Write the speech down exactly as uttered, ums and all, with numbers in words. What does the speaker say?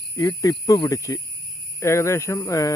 ഈ ടിപ്പ് പിടിച്ച് ഏകദേശം.